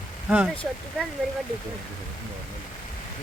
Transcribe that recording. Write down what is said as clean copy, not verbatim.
ہاں۔ چھوٹی بھین میری وڈی بھین۔